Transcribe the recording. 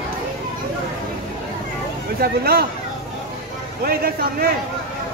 सैफुल्ला वो इधर सामने।